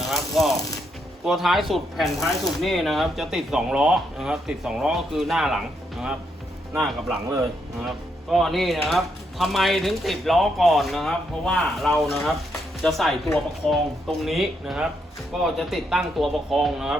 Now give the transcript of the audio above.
นะครับก็ ตัวท้ายสุดแผ่นท้ายสุดนี่นะครับ จะติด2ล้อนะครับ ติด2ล้อก็คือหน้าหลังนะครับ หน้ากับหลังเลยนะครับ ก็นี่นะครับทำไมถึงติดล้อก่อนนะครับ เพราะว่าเรานะครับจะใส่ตัวประคองตรงนี้นะครับ ก็จะติดตั้งตัวประคองนะครับ